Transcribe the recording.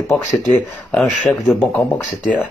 L'époque, c'était un chèque de banque en banque, c'était.